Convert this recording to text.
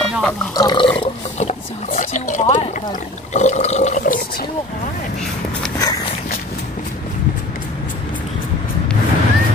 Not long. So it's too hot, Buggy. It's too hot.